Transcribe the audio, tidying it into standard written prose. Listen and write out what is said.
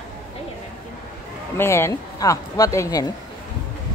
ไม่เห็นอ้าวว่าตัวเองเห็น